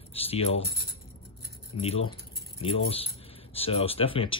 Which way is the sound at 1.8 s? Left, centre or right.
Centre.